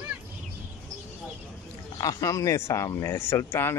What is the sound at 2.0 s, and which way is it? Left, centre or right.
Speech, left.